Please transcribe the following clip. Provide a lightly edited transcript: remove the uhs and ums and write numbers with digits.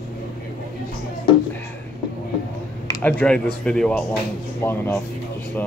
I've dragged this video out long, long enough. Just